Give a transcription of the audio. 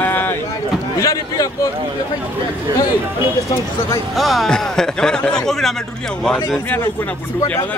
Ushanipiga kofi. Jamaa anapiga kofi na ametulia. Mimi hata uko na bunduki.